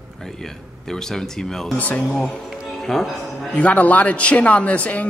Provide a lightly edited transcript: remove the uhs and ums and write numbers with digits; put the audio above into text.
Right, yeah. They were 17 mils. This angle. Huh? You got a lot of chin on this angle.